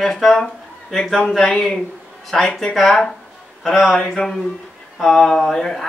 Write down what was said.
श्रेष्ठ एकदम चाहिँ साहित्यकार र एकदम।